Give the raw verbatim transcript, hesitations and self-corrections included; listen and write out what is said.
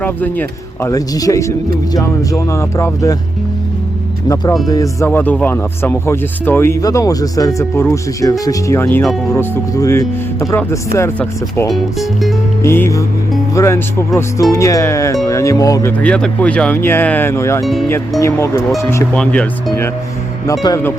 Naprawdę nie, ale w dzisiejszym dniu widziałem, że ona naprawdę, naprawdę jest załadowana. W samochodzie stoi i wiadomo, że serce poruszy się chrześcijanina po prostu, który naprawdę z serca chce pomóc. I w- wręcz po prostu nie, no ja nie mogę. Tak ja tak powiedziałem, nie, no ja nie, nie mogę, bo oczywiście po angielsku, nie? Na pewno.